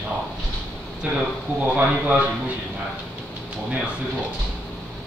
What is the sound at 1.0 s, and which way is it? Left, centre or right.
Speech, centre.